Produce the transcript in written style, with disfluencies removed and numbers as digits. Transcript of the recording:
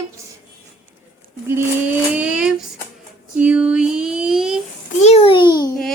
Glyphs, kiwi. Kiwi.